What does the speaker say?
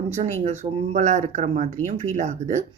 கொஞ்சம் நீங்கள் சோம்பலாக இருக்கிற மாதிரியும் ஃபீல் ஆகுது.